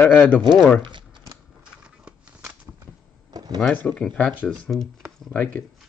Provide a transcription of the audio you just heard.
DeVore. Nice looking patches. Ooh, I like it.